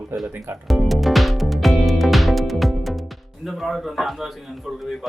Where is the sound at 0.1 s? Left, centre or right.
Right.